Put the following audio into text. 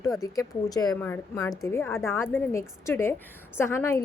ಅದಕ್ಕೆ ಪೂಜೆ ಮಾಡ್ತೀವಿ. ಅದಾದಮೇಲೆ ನೆಕ್ಸ್ಟ್ ಡೇ ಸಹನಾ.